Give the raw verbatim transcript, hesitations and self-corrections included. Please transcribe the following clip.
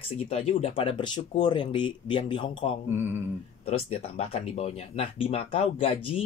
Segitu aja udah pada bersyukur yang di yang di Hong Kong. Hmm. Terus dia tambahkan di bawahnya. Nah, di Makau gaji.